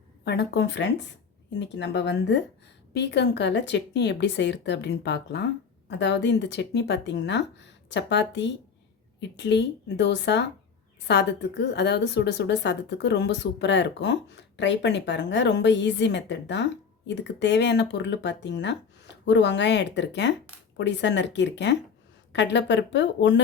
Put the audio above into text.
வணக்கம் ஃப்ரெண்ட்ஸ், இன்றைக்கி நம்ம வந்து பீக்கங்காயில் சட்னி எப்படி செய்கிறது அப்படின்னு பார்க்கலாம். அதாவது இந்த சட்னி பார்த்திங்கன்னா சப்பாத்தி, இட்லி, தோசை, சாதத்துக்கு, அதாவது சுட சுட சாதத்துக்கு ரொம்ப சூப்பராக இருக்கும். ட்ரை பண்ணி பாருங்கள். ரொம்ப ஈஸி மெத்தட் தான். இதுக்கு தேவையான பொருள் பார்த்திங்கன்னா ஒரு வெங்காயம் எடுத்திருக்கேன், பொடிசாக நறுக்கியிருக்கேன். கடலைப்பருப்பு 1.